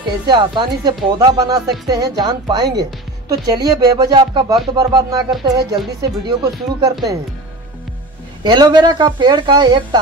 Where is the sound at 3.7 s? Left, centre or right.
Centre.